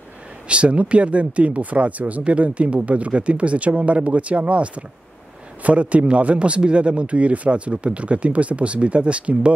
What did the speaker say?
Și să nu pierdem timpul, fraților, să nu pierdem timpul, pentru că timpul este cea mai mare bogăție a noastră. Fără timp nu avem posibilitatea mântuirii, fraților, pentru că timpul este posibilitatea schimbării.